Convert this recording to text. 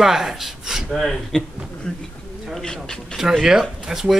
Lives. Turn, yep, that's where.